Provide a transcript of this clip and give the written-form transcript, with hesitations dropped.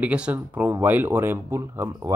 Medication from vial और ampoule, हम।